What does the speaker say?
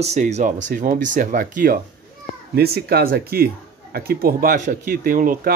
Vocês, ó, vocês vão observar aqui, ó. Nesse caso aqui, aqui por baixo aqui tem um local.